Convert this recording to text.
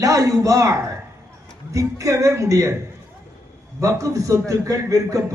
லா யுபா, விற்கவே முடியாது. வக்ஃப் சொத்துக்கள் விற்க.